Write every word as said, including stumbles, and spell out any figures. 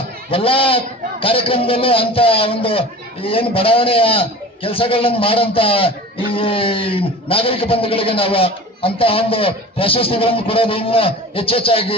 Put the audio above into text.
ಎಲ್ಲಾ ಕಾರ್ಯಕ್ರಮದಲ್ಲೂ ಅಂತ ಒಂದು ಏನು ಬಡಾವಣೆಯ ಕೆಲಸಗಳನ್ನು ಮಾಡಂತ ಈ ನಾಗರಿಕ ಬಂಧುಗಳಿಗೆ ನಾವು ಅಂತ ಒಂದು ಪ್ರಶಸ್ತಿಗಳನ್ನು ಕೊಡೋದು ಇನ್ನು ಹೆಚ್ಚೆಚ್ಚಾಗಿ.